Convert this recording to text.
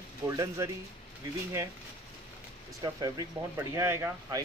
Golden जरी weaving है, इसका fabric बहुत बढ़िया आएगा, हाई।